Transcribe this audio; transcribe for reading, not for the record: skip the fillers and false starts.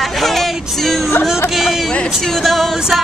I hate to look into those.